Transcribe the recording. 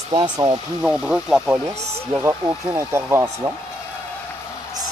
Sont plus nombreux que la police. Il n'y aura aucune intervention.